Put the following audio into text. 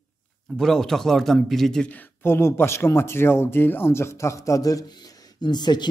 Bura otaqlardan biridir. Polu başqa material deyil, ancaq taxtadır. İndi isə.